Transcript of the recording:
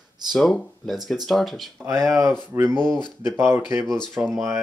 So let's get started. I have removed the power cables from my